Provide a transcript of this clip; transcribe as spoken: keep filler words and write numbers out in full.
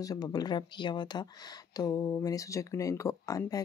उसे bubble wrap किया हुआ था, तो मैंने सोचा क्यों ना इनको अनपैक।